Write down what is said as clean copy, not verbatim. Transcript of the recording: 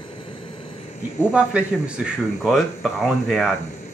Die Oberfläche müsste schön goldbraun werden.